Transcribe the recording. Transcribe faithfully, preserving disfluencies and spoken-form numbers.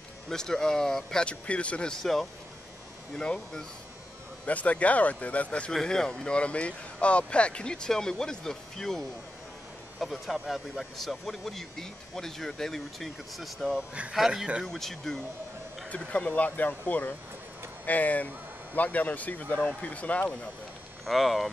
Mister Uh, Patrick Peterson himself, you know, this, that's that guy right there. That's, that's really him, you know what I mean? Uh, Pat, can you tell me what is the fuel of a top athlete like yourself? What, what do you eat? What does your daily routine consist of? How do you do what you do to become the lockdown quarter and lock down the receivers that are on Peterson Island out there? Oh,